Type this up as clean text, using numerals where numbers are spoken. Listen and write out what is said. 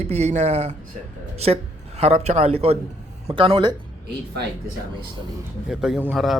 IPA na Set, set harap tsaka likod. Magkano ulit? 8.5 kasama installation. Ito yung harap.